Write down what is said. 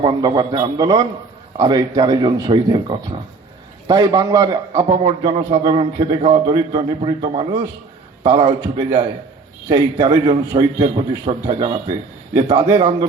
বন্দ্যোপাধ্যায় আন্দোলন আর এই 13 জন শহীদের কথা। তাই বাংলার আপামর জনসাধারণ, খেটে খাওয়া দরিদ্র নিপীড়িত মানুষ, তারাও ছুটে যায় সেই 13 জন শহীদদের প্রতি শ্রদ্ধা জানাতে, যে তাদের আন্দোলন।